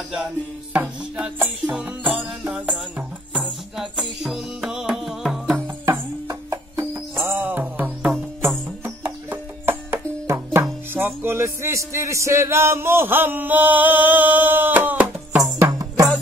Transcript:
জানি স্রষ্টা কি সুন্দর, না জানি স্রষ্টা কি সুন্দর। সকল সৃষ্টির সেরা মোহাম্মদ।